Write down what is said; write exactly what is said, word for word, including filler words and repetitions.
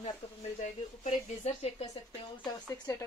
में आपको मिल जाएगी। ऊपर एक गीजर चेक कर सकते हो, सिक्स लीटर।